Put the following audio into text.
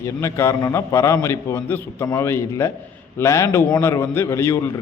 என்ன காரணம்னா பராமரிப்பு வந்து சுத்தமாகவே இல்லை. லேண்டு ஓனர் வந்து வெளியூரில்.